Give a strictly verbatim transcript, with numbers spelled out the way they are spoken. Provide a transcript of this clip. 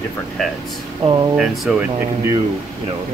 Different heads. Oh. And so it, it can do, you know,